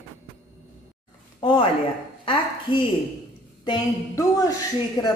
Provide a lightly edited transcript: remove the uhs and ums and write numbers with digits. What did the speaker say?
Olha, aqui tem 2 xícaras.